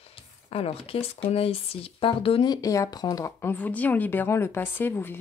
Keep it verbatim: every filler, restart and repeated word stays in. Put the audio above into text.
Alors, qu'est-ce qu'on a ici? Pardonner et apprendre. On vous dit en libérant le passé, vous vivez